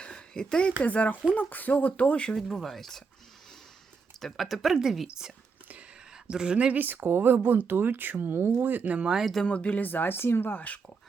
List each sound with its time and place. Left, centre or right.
0.0 s a sound: centre
0.8 s speech: left
2.3 s speech: centre
4.4 s speech: centre
6.3 s speech: centre
6.7 s speech: right
9.0 s speech: centre
9.5 s speech: left